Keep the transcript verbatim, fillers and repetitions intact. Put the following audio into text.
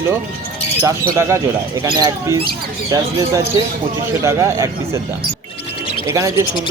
চারশো টাকা জোড়া। এখানে এক পিস প্যাচলেস আছে, পঁচিশশো টাকা এক পিসের দাম। এখানে যে সুন্দর।